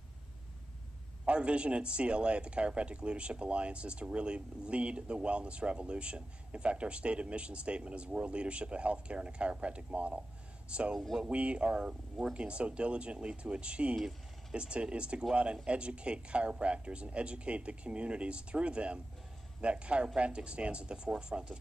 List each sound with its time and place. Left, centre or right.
1.2 s a man's voice: right